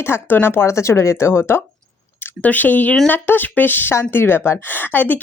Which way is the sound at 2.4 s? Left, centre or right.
Left.